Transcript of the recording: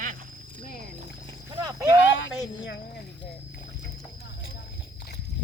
แม่น มันว่าเป็น เป็นหยังอันนี้แหละ